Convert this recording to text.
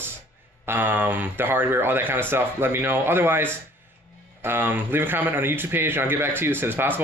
the hardware, all that kind of stuff, let me know. Otherwise, leave a comment on the YouTube page and I'll get back to you as soon as possible.